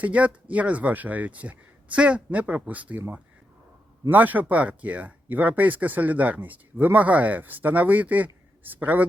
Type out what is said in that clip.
Сидять і розважаються. Це неприпустимо. Наша партія «Європейська солідарність» вимагає встановити справедливість.